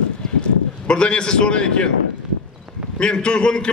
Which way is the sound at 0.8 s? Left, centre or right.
Left.